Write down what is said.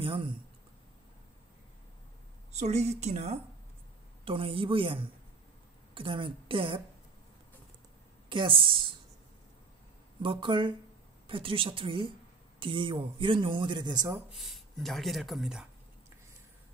Solidity나 또는 EVM, 그 다음에 DApp, Gas, Merkle Patricia Tree, DAO 이런 용어들에 대해서 이제 알게 될 겁니다.